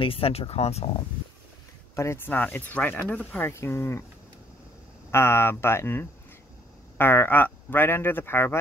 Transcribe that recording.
The center console. But it's not. It's right under the parking button, or right under the power button.